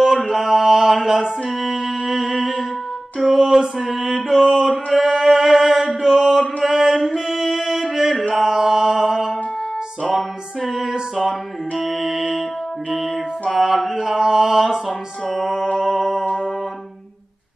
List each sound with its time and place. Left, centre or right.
0.4 s mantra: centre
1.5 s music: centre
3.8 s mantra: centre
7.2 s music: centre
8.1 s mantra: centre
10.1 s music: centre
13.7 s a sound: centre
14.9 s music: centre
15.4 s mantra: centre
15.8 s music: centre